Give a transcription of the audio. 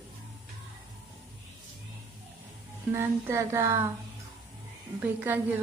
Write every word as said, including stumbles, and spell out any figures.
ನಂತರ ಬೇಕಾಗಿರೋ.